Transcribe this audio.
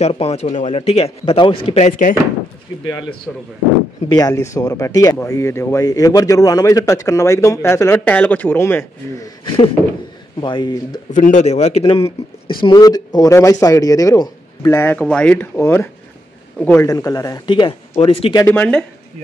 4 5 होने वाला है, ठीक है। बताओ इसकी प्राइस क्या है? इसकी 4200 रुपये। 4200 रुपये, ठीक है भाई। ये देखो भाई, एक बार जरूर आना भाई, इसे टच करना भाई, एकदम ऐसा लगा टाइल को छू रहा हूँ मैं। भाई विंडो देखो यार कितने स्मूथ हो रहा है भाई साइड, ये देख रहे हो, ब्लैक वाइट और गोल्डन कलर है, ठीक है। और इसकी क्या डिमांड है?